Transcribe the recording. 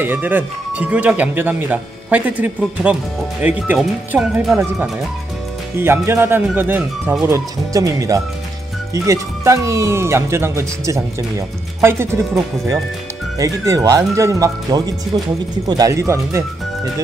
얘들은 비교적 얌전합니다. White tree frog처럼 애기 때 엄청 활발하지가 않아요. 이 얌전하다는 거는 자고로 장점입니다. 이게 적당히 얌전한 건 진짜 장점이에요. White tree frog 보세요. 애기 때 완전히 막 여기 튀고 저기 튀고 난리도 아닌데 얘들.